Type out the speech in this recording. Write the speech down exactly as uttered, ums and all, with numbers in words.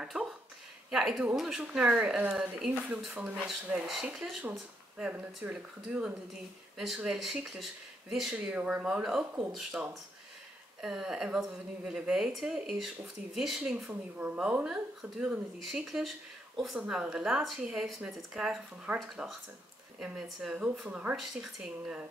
Toch? Ja, ik doe onderzoek naar uh, de invloed van de menstruele cyclus. Want we hebben natuurlijk gedurende die menstruele cyclus wisselen je hormonen ook constant. Uh, en wat we nu willen weten is of die wisseling van die hormonen gedurende die cyclus, of dat nou een relatie heeft met het krijgen van hartklachten. En met de hulp van de Hartstichting uh,